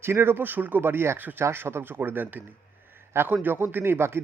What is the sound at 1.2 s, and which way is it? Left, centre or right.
Speech, right.